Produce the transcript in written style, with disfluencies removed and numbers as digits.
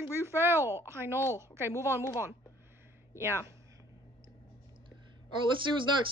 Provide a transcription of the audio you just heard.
We fail. I know. Okay, move on, move on. Yeah. Alright, let's see who's next.